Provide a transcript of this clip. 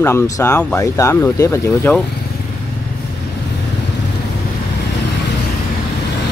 5 6 7 8 nuôi tiếp anh chị cô chú.